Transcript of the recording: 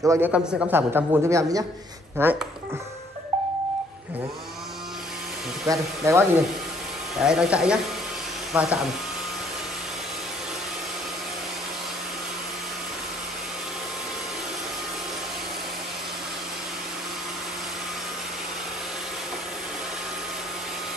Các bác nhớ sẽ cắm sạc 100V giúp em nhé. Đấy. Đấy. Quét đây các bác nhìn này. Đấy, đang chạy nhá. Va chạm.